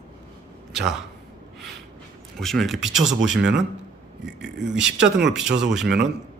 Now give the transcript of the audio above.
자, 보시면 이렇게 비춰서 보시면은 십자등으로 비춰서 보시면은.